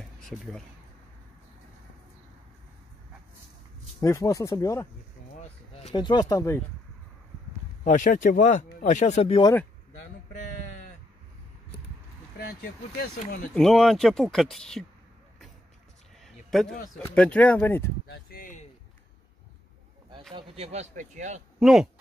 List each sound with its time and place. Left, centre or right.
0.3 s speech: centre
4.0 s speech: centre
5.9 s speech: centre
7.8 s speech: left
13.0 s speech: left
13.6 s speech: centre
16.4 s a sound: centre
17.0 s speech: centre
18.0 s speech: left
20.3 s speech: right
21.5 s speech: centre